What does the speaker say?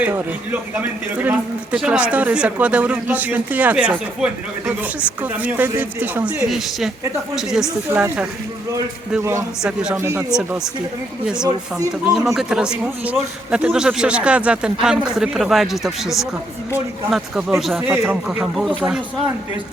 Klasztory, którym te klasztory zakładał również święty Jacek, bo wszystko wtedy w 1230 latach było zawierzone Matce Boskiej. Jezu, ufam Tobie. Nie mogę teraz mówić, dlatego że przeszkadza ten Pan, który prowadzi to wszystko. Matko Boża, patronko Hamburga.